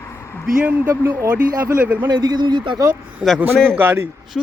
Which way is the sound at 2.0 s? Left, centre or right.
Right.